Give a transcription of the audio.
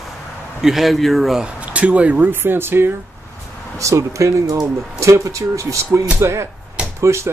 You have your two-way roof fence here. So depending on the temperatures, you squeeze that, push that.